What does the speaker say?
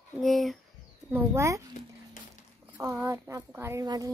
ये महुआ है और मैं आपको गार्डन वार्डन।